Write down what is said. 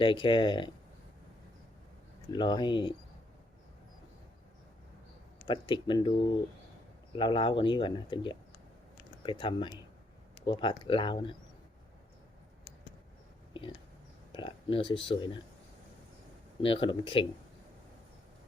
ได้แค่ รอให้ พลาสติกมันดู ร้าวๆกว่านี้ก่อนนะถึงจะ ไปทำใหม่ กลัวพระร้าวนะ เนี่ย พระเนื้อสวยๆนะ เนื้อขนมเข่ง